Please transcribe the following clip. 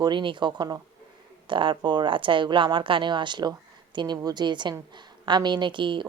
করিনি কখনো। তারপর আচ্ছা, এগুলো আমার কানেও আসলো। তিনি বুঝিয়েছেন আমি নাকি।